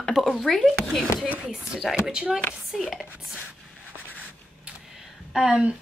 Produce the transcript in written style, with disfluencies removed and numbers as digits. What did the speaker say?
I bought a really cute two-piece today. Would you like to see it?